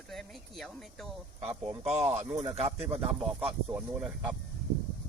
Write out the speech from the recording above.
เลยไม่เขียวไม่โต ครับผมก็นู่นนะครับที่ป้าดำบอกก็สวนนู่นนะครับ